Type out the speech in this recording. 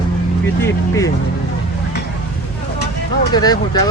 วิธีปิ้ง เฮาจะได้ฮู้จัก